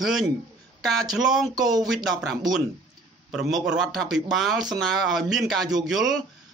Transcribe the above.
ឃើញការឆ្លង COVID-19 ប្រមុខរដ្ឋាភិបាលស្នើឲ្យមានការយោគយល់។